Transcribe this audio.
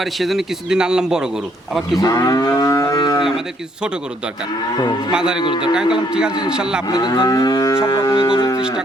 সেজন্য কিছুদিন আনলাম বড় গরু, আবার কিছু আমাদের কিছু ছোট গরুর দরকার, মাঝারি গরুর দরকার। আমি বললাম ঠিক আছে ইনশাল্লাহ আপনাদের জন্য সব রকমের গরু চেষ্টা।